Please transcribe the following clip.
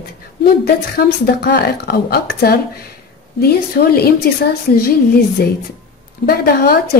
مدة 5 دقائق أو أكثر ليسهل امتصاص الجلد للزيت. بعدها.